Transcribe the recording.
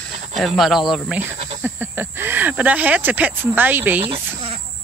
I have mud all over me. But I had to pet some babies.